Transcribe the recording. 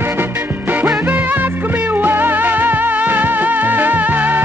When they ask me why.